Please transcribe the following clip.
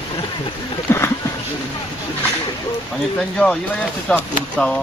Panie sędzio, ile jeszcze czasu zostało?